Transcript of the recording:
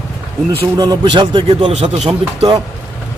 1989 সাল থেকে দলের সাথে সম্পৃক্ত।